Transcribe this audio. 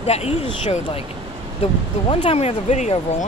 That you just showed, like, the one time we have the video rolling.